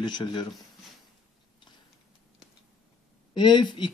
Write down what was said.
Çözüyorum. F.